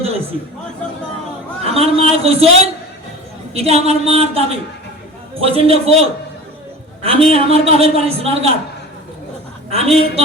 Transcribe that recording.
দিলাইছি। আমার মা কইছেন, এটা আমার মার দাবি, কইছেন যে ফোর আমি আমার বাপের বাড়ি সোনারঘাট, আমি।